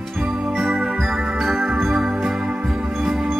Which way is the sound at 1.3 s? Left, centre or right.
Centre.